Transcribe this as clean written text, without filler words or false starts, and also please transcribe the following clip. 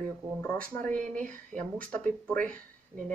Kuin rosmariini ja mustapippuri, niin.